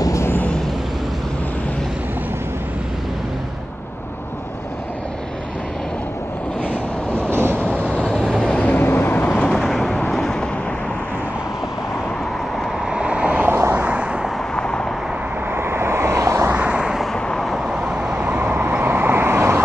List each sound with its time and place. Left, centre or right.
0.0 s vehicle: left
6.6 s vehicle: centre
8.6 s vehicle: left
9.5 s vehicle: centre
12.9 s vehicle: centre
13.5 s vehicle: right
14.5 s vehicle: centre
15.5 s vehicle: right
16.5 s vehicle: centre
17.0 s vehicle: centre
17.6 s vehicle: centre; by 19.6 s right